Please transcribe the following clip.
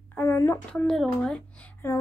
And I knocked on the door and I